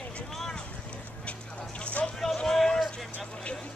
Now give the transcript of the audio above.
Go somewhere.